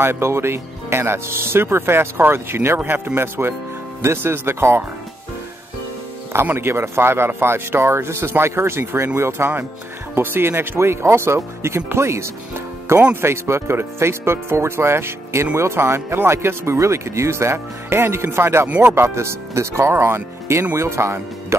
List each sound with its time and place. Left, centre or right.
0.0 s speech: right
6.4 s speech: right
19.0 s speech: right